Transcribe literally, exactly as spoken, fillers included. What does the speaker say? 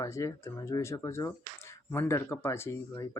છે, તમે જોઈ શકો છો. વંડર કપા છે એ ભાઈ.